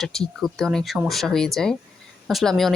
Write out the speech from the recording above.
ঠিক করতে অনেক সমস্যা হয়ে যায়। আসলে আমি অনেক।